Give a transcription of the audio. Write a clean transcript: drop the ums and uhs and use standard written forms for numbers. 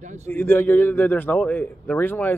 There's no the reason why.